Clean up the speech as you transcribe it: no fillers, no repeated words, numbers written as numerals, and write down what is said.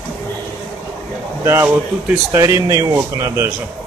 Да, вот тут и старинные окна даже.